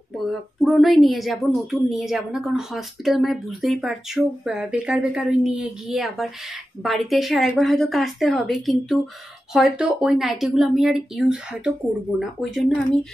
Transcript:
পুরোনোই নিয়ে যাব, নতুন নিয়ে যাব না, কারণ হসপিটাল মানে বুঝতেই পারছো, বেকার বেকার ওই নিয়ে গিয়ে আবার বাড়িতে এসে আরেকবার হয়তো কাচতে হবে, কিন্তু হয়তো ওই নাইটিগুলো আমি আর ইউজ হয়তো করবো না। ওই জন্য আমি।